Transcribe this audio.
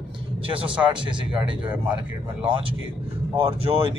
660 CC गाड़ी जो है मार्केट में लॉन्च की और जो।